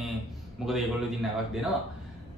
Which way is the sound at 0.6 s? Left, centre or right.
Centre.